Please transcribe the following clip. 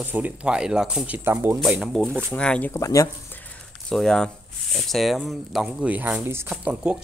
Số điện thoại là 0984 754 102 nhé các bạn nhé. Rồi em sẽ đóng gửi hàng đi khắp toàn quốc.